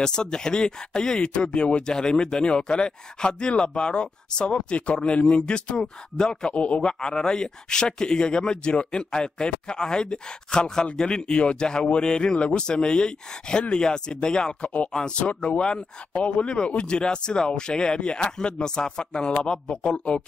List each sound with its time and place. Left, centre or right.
0.0 s speech: centre
6.5 s a man's voice: left
6.9 s speech: centre